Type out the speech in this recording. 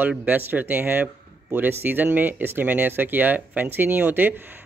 Best रहते हैं पूरे सीज़न में, इसलिए मैंने ऐसा किया है। फैंसी नहीं होते।